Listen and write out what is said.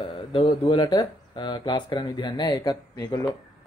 දුවලට class කරන්න විදිහක් නැහැ. ඒකත් මේගොල්ලෝ.